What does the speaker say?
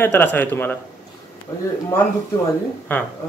काय त्रास आहे तुम्हाला? म्हणजे मान दुखते माझी. हां.